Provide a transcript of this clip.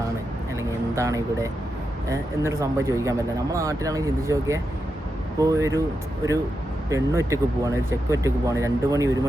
അല്ലെങ്കിൽ എന്താണ് ഇവിടെ എന്നൊരു സംഭവം ചോദിക്കാൻ പറ്റില്ല. നമ്മുടെ നാട്ടിലാണെങ്കിൽ ചിന്തിച്ച് നോക്കിയാൽ ഇപ്പോൾ ഒരു പെണ്ണൊറ്റയ്ക്ക് പോവാണ്, ഒരു ചെക്കൻ ഒറ്റയ്ക്ക് പോവാണ്, 2 മണി 1 മണി.